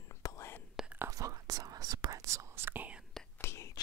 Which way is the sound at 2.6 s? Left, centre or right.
Right.